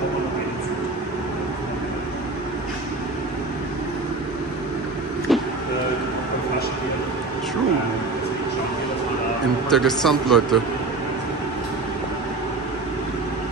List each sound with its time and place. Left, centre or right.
5.3 s vehicle: centre
9.7 s a man's voice: centre